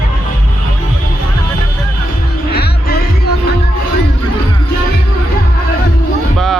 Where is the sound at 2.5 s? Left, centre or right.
Left.